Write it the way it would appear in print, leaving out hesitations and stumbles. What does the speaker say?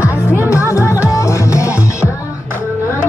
아이스크림 먹으러 갈래?